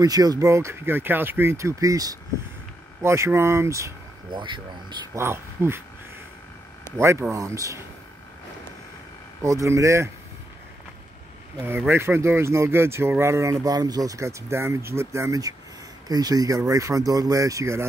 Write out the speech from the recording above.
Windshield's broke. You got a cowl screen, two-piece. Washer arms. Washer arms. Wow. Oof. Wiper arms. Both of them are there. Right front door is no good. So rotted on the bottom. It's also got some damage, lip damage. Okay, so you got a right front door glass. You got